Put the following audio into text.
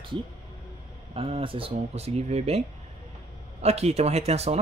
Aqui. Ah, vocês vão conseguir ver bem. Aqui tem uma retenção na